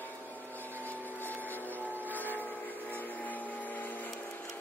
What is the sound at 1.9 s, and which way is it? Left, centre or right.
Vehicle, left.